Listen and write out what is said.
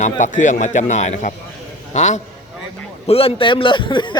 นำพระเครื่องมาจำหน่ายนะครับ ฮะ เพื่อนเต็มเลย